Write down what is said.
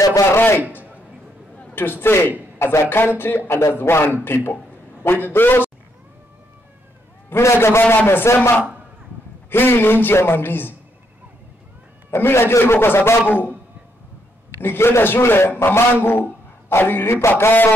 Have a right to stay as a country and as one people. With those Vile gavana amesema, hii ni nchi ya mandizi, na mimi najua hivyo kwa sababu nikienda shule mamangu alilipa karo.